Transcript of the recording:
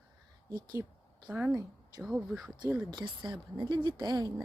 Які плани, чого б ви хотіли для себе, не для дітей, не.